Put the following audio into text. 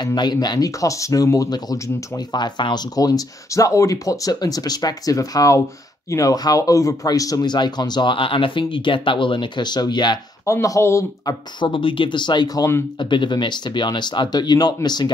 A nightmare, and he costs no more than like 125,000 coins. So that already puts it into perspective of how, you know, how overpriced some of these icons are, and I think you get that with Lineker. So yeah, on the whole, I'd probably give this icon a bit of a miss, to be honest. You're not missing